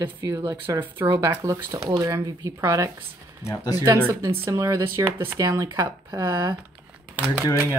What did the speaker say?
A few like sort of throwback looks to older MVP products. Yeah, we've done something similar this year at the Stanley Cup. They're doing